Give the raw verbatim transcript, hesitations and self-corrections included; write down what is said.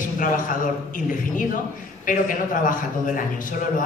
Es un trabajador indefinido, pero que no trabaja todo el año, solo lo